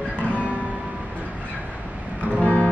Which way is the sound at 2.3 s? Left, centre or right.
Left.